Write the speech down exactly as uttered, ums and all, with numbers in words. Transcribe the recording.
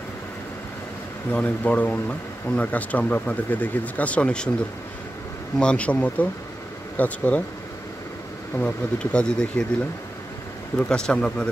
অনেক বড় ওড়না, ওড়নার কাজটা আমরা আপনাদেরকে দেখিয়ে দিচ্ছি। কাজটা অনেক সুন্দর, মানসম্মত কাজ করা। আমরা আপনাদের একটু কাজই দেখিয়ে দিলাম, পুরো কাজটা আমরা আপনাদের।